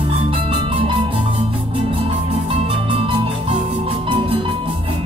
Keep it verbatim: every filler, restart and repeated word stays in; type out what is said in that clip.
(no speech)